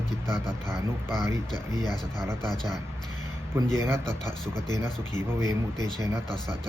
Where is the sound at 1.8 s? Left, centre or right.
Centre.